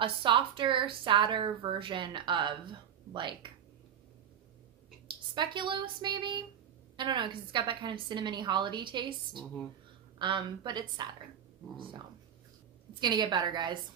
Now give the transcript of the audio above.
A softer, sadder version of like speculoos, maybe? I don't know, because it's got that kind of cinnamony holiday taste. But it's sadder. So it's gonna get better, guys.